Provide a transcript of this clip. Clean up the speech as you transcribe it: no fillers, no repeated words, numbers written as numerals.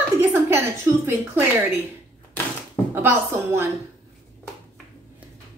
To get some kind of truth and clarity about someone.